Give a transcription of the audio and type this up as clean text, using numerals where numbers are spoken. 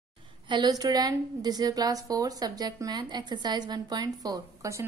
Hello student, this is class 4, subject math, exercise 1.4, question.